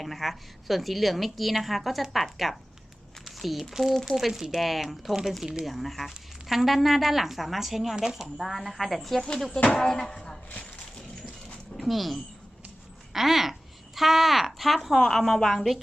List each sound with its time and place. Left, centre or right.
0.0 s a woman's voice: centre
4.3 s a woman's voice: centre
10.9 s a sound: centre
11.8 s speech: centre